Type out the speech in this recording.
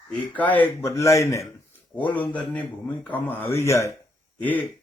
એકાએક બદલાઈને કોલ ઉંદરની ભૂમિકામાં આવી જાય એ.